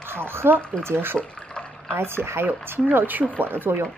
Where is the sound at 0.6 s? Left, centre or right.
Centre.